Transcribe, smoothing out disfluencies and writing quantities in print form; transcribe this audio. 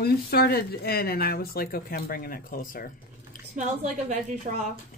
You started in and I was like, okay, I'm bringing it closer. Smells like a veggie straw.